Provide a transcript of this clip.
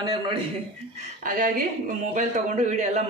ಮನೆಯವ್ರು ನೋಡಿ. ಹಾಗಾಗಿ ಮೊಬೈಲ್ ತೊಗೊಂಡು ವೀಡಿಯೋ ಎಲ್ಲ.